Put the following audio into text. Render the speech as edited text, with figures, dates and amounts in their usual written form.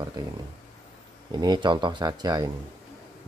Seperti ini. Ini contoh saja ini.